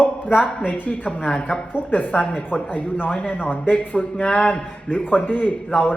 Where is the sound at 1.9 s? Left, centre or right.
Left.